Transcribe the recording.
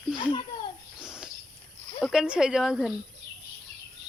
ওখানে সই জামা ঘন।